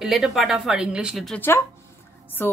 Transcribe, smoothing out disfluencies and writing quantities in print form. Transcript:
Later part of our English literature. So